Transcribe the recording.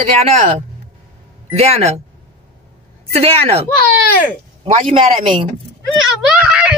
Savannah. Vanna. Savannah. What? Why you mad at me?